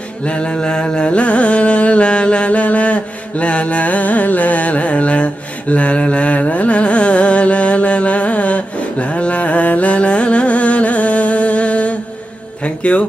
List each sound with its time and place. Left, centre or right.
0.2 s music: left